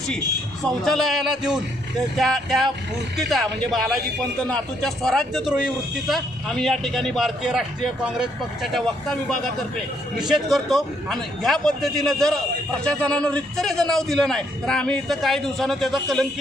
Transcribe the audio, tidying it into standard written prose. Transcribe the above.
शौचालयाला देऊन त्या त्या वृत्तीचा, म्हणजे बालाजी पंत नातूच्या स्वराज्यद्रोही वृत्तीचा आम्ही या ठिकाणी भारतीय राष्ट्रीय काँग्रेस पक्षाच्या वक्ता विभागातर्फे निषेध करतो. आणि ह्या पद्धतीनं जर प्रशासनानं रितसर याचं नाव दिलं नाही तर आम्ही इथं काही दिवसानं त्याचा कलंकी.